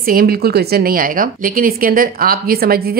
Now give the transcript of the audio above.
Same बिल्कुल question नहीं आएगा, लेकिन इसके अंदर आप ये समझ लीजिए।